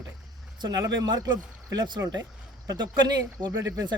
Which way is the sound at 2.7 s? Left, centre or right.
Right.